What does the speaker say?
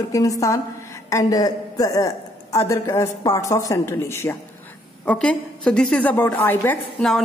Turkmenistan and other parts of Central Asia. Okay, so this is about ibex. Now.